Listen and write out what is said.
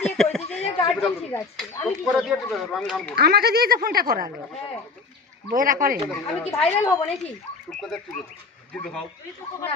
Guardian ঠিক আছে, আমি কি করে দিয়ে টিপে ধরবো, আমি গান বলবো। আমাকে দিয়ে তো ফোনটা করালো, বইরা করে। আমি কি ভাইরাল হবো নাকি? চুপ করে টিপে ধরো।